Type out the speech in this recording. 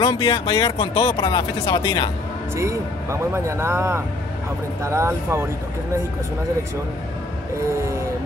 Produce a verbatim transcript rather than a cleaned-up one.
Colombia va a llegar con todo para la fecha sabatina. Sí, vamos mañana a enfrentar al favorito, que es México. Es una selección eh,